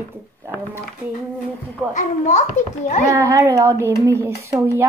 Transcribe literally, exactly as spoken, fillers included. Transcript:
Lite aromat, det är inget mycket kvar. Aromatic i Här, här är jag, det är mycket soja.